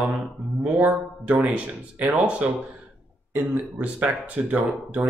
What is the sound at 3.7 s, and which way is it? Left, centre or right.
Speech, centre.